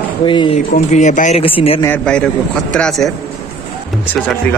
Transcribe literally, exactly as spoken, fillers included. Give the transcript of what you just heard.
ओइ कम्प्युटर यहाँ बाहिरको सिन हेर्न यार, बाहिरको खतरा छ यार। यसो।